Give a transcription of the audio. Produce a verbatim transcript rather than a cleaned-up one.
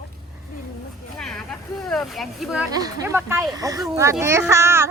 หนาก็คือแองกี้เบิร์ดไม่มาใกล้ สวัสดีค่ะ